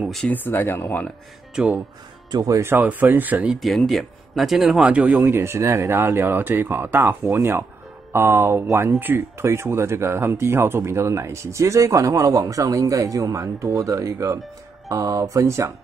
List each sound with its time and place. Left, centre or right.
0.3 s speech: left
1.5 s speech: centre
2.3 s speech: right
2.6 s speech: right
3.5 s speech: centre; by 15.7 s right